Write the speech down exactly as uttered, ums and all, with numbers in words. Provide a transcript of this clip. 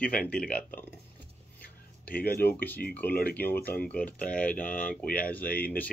की फैंटी लगाता हूँ, ठीक है। जो किसी को लड़कियों को तंग करता है, जहाँ कोई ऐसा ही नशे।